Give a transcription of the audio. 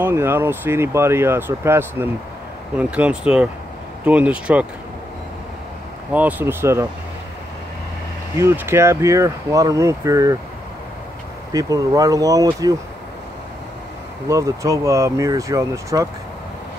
And I don't see anybody surpassing them when it comes to doing this truck. Awesome setup. Huge cab here, a lot of room for your people to ride along with you. Love the tow mirrors here on this truck.